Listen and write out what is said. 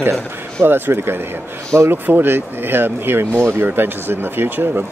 Okay. Well, that's really great to hear. Well, we look forward to hearing more of your adventures in the future.